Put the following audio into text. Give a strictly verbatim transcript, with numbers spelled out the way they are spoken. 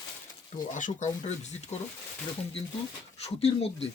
তো আসো, কাউন্টারে ভিজিট করো। এরকম কিন্তু সুতির মধ্যে।